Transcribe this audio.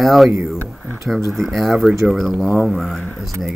Value in terms of the average over the long run is